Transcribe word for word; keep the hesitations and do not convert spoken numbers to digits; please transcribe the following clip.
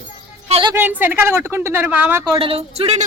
Hello friends, వెనకాల కొట్టుకుంటున్నారు మామ కోడలు చూడండి.